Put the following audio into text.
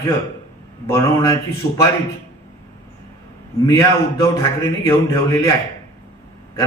बनवण्याची सुपारीच मिया उद्धव ठाकरेंनी घेऊन ठेवलेली आहे. कारण